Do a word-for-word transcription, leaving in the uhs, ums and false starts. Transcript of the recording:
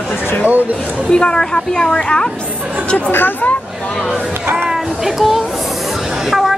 We got our happy hour apps, chips and salsa, and pickles. How are